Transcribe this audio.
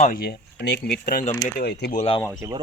આવશે અને એક મિત્રને ગમે તે અહીંથી બોલાવવામાં આવશે, બરોબર.